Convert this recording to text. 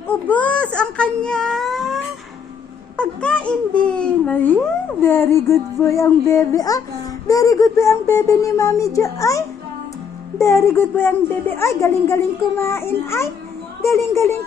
Ubos ang kanyang pagkain din. Ay, very good boy ang bebe. Ah, very good boy ang bebe ni Mami Jo. Ay, very good boy ang bebe. Ay, galing-galing kumain. Ay, galing-galing.